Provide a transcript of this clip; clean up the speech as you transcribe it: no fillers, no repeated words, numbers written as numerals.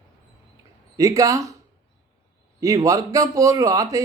ఇక ఈ వర్గ పోరు.